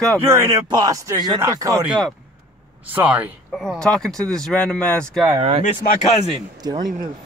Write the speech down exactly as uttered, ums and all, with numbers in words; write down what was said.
You're Up, man. an imposter. You're not Shut the fuck Cody. up. Sorry. I'm talking to this random ass guy, all right? Miss my cousin. Dude, I don't even know the